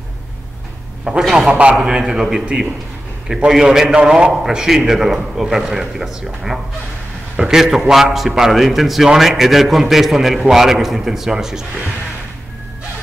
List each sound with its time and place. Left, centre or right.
1.1 s a man's voice: centre
1.8 s a man's voice: centre
7.3 s a man's voice: centre